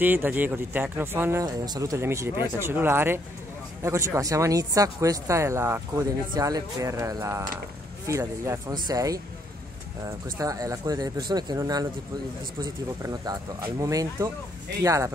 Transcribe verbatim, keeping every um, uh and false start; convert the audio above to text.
Da Diego di Tecnophone, un saluto agli amici di Pianeta Cellulare. Eccoci qua, siamo a Nizza, questa è la coda iniziale per la fila degli iPhone sei. Eh, questa è la coda delle persone che non hanno il dispositivo prenotato. Al momento chi ha la